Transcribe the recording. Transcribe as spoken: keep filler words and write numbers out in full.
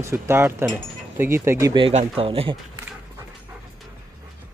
ಸುತ್ತಾಡ್ತಾನೆ, ತೆಗಿ ತೆಗಿ ಬೇಗ ಅಂತವನೆ.